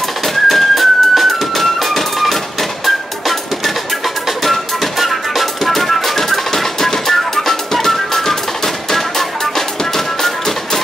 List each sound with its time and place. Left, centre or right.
0.2 s music: centre